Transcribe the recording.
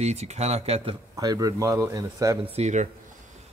Seats. You cannot get the hybrid model in a 7-seater.